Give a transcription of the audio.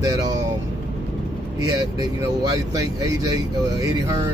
That he had that, you know, why do you think Eddie Hearn